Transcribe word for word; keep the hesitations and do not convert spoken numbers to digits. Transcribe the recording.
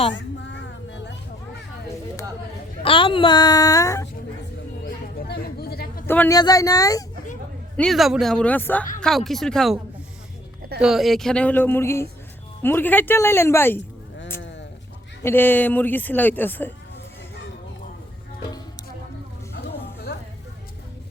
আম্মা তোমার নিয়ে যায় নাই, নিয়ে যাবো না আবার। আচ্ছা খাও, খিচুড়ি খাও। তো এখানে হলো মুরগি, মুরগি খাইতে লাইলেন ভাই? এটা মুরগি ছিল হইতেছে।